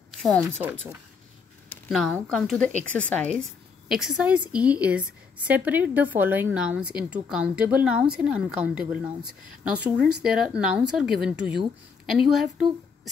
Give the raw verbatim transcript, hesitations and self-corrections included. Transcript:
forms also. Now come to the exercise. Exercise E is separate the following nouns into countable nouns and uncountable nouns. Now students, there are nouns are given to you and you have to